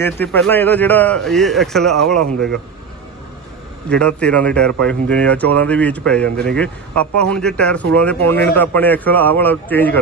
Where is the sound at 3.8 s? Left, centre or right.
Centre.